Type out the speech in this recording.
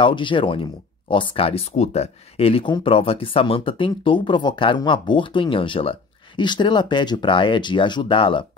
De Jerônimo. Oscar escuta. Ele comprova que Samantha tentou provocar um aborto em Ângela. Estrela pede para Ed ajudá-la.